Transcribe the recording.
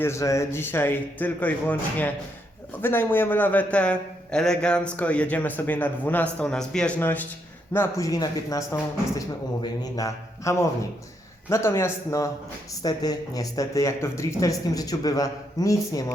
Że dzisiaj tylko i wyłącznie wynajmujemy lawetę, elegancko jedziemy sobie na 12 na zbieżność, no a później na 15 jesteśmy umówieni na hamowni. Natomiast no, stety, niestety, jak to w drifterskim życiu bywa, nic nie